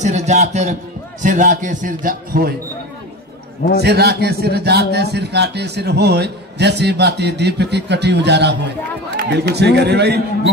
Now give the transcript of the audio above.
सिर जाते सिर राके सिर होए, सिर राके सिर जाते सिर काटे सिर होए, जैसी बाती दीप की कटी उजारा होए। बिल्कुल सही कह रहे भाई।